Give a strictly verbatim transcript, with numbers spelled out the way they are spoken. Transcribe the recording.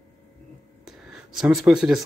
So I'm supposed to just